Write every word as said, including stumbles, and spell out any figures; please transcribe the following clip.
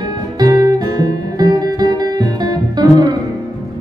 (no speech)